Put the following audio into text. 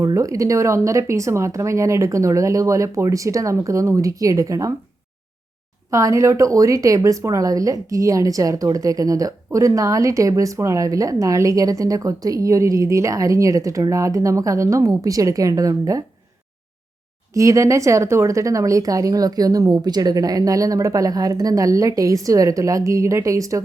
ഇതിന്റെ ഒരു 1.5 പീസ് മാത്രമേ ഞാൻ എടുക്കുന്നുള്ളൂ. നല്ലതുപോലെ പൊടിച്ചിട്ട് നമുക്കിതൊന്ന് ഉരുക്കിയെടുക്കണം. പാനിലോട്ട് 1 ടേബിൾ സ്പൂൺ അളവിൽ ഗീ ആണ് ചേർത്ത് കൊടുത്തേക്കുന്നത്. ഒരു 4 ടേബിൾ സ്പൂൺ അളവിൽ നാളികേരത്തിന്റെ കൊത്ത് ഈ ഒരു രീതിയിൽ അരിഞ്ഞെടുത്തിട്ടുണ്ട്. ആദ്യം നമുക്കതൊന്ന് മൂപ്പിച്ചെടുക്കേണ്ടതുണ്ട്. ഗീ തന്നെ ചേർത്ത് കൊടുത്തിട്ട് നമ്മൾ ഈ കാര്യങ്ങളൊക്കെ ഒന്ന് മൂപ്പിച്ചെടുക്കണം. എന്നാലേ നമ്മുടെ പലഹാരത്തിന് നല്ല ടേസ്റ്റ് വരത്തുള്ളൂ. ആ ഗീയുടെ ടേസ്റ്റൊക്കെ.